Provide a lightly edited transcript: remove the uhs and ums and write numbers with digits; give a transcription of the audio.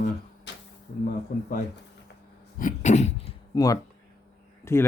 มา คนมาคนไป งวดที่